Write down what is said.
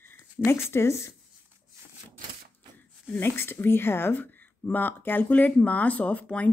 Next we have calculate mass of 0.